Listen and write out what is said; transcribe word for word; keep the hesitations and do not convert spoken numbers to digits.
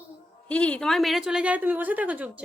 হি হি, তোমায় মেরে চলে যায়, তুমি বসে থাকো চুপচাপ।